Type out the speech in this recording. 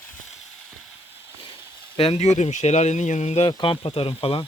Ben diyordum şelalenin yanında kamp atarım falan.